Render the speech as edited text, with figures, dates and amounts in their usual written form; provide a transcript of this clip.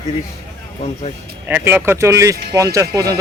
30, 50। 1,40,000-50 পর্যন্ত।